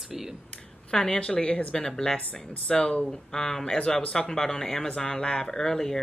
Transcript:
For you? Financially, it has been a blessing. So, as I was talking about on the Amazon Live earlier,